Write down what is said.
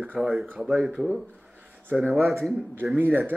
Kadaytu senevatin cemileten.